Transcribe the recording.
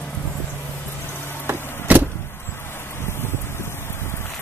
(no speech)